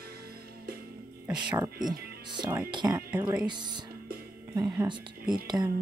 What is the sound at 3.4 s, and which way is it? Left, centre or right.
Speech, centre.